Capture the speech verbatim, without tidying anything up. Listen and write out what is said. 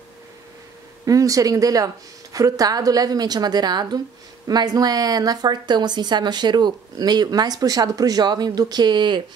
Hum, o cheirinho dele, ó, frutado, levemente amadeirado, mas não é, não é fortão assim, sabe? É um cheiro meio mais puxado pro jovem do que.